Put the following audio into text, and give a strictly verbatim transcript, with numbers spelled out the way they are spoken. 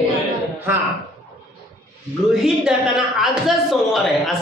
हा, गृहीत धरताना आज जर सोमवार आहे, आज.